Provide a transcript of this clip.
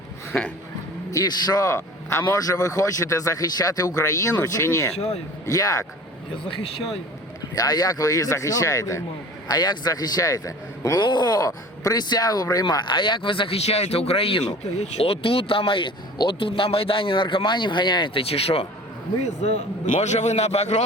І що? А може, ви хочете захищати Україну чи ні? Захищаю. Як? Я захищаю. А як ви її Присягу захищаєте? приймав. А як захищаєте? О, присягу приймає. А як ви захищаєте Чому ви Україну? кричите? Я чую. Отут на Майдані наркоманів ганяєте чи що? Ми за Може, ви на Покровськ?